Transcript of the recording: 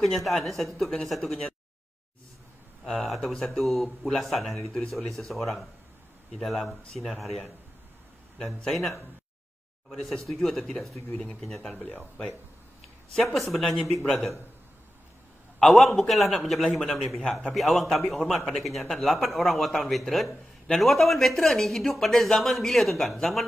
Kenyataan, saya tutup dengan satu kenyataan atau satu ulasan yang ditulis oleh seseorang di dalam Sinar Harian. Dan saya nak kepada saya setuju atau tidak setuju dengan kenyataan beliau. Baik. Siapa sebenarnya Big Brother? Awang bukanlah nak menyebelahi mana-mana pihak, tapi Awang tabik hormat pada kenyataan 8 orang wartawan veteran. Dan wartawan veteran ni hidup pada zaman bila, tuan-tuan? Zaman